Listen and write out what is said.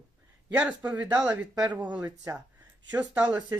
Я розповідала від первого лиця, що сталося.